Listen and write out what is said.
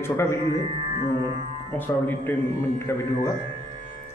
छोटा वीडियो है, most probably 10 minute का वीडियो होगा।